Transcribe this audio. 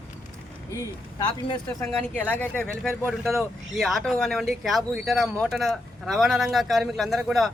ఈ టాపీ మేస్త్రి సంఘానికి ఎలాగైతే వెల్ఫేర్ బోర్డు ఉంటుందో, ఈ ఆటో కానివ్వండి, క్యాబు, ఇతర మోటార్ రవాణా రంగ కార్మికులందరూ కూడా.